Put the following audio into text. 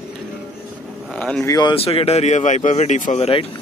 And we also get a rear wiper with defogger, right?